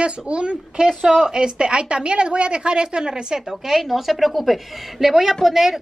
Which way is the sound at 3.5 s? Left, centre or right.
Centre.